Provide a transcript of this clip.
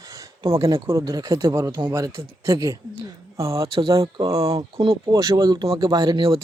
তোমাকে নিয়ে করে ধরে খেতে পারবে তোমার বাড়িতে থেকে। আচ্ছা, যাই হোক, কোনো প্রবাসী বাদল তোমাকে বাইরে নিয়ে।